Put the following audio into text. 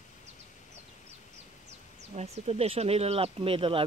Mas você tá deixando ele lá pro meio da lagoa.